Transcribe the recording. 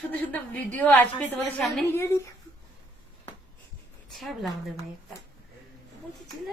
সুন্দর সুন্দর ভিডিও আসবে তোমাদের সামনে। ছাড়লাম আমাদের ভাই একটা বলছি।